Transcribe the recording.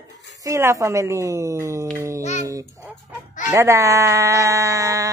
Villa Family. Dadah.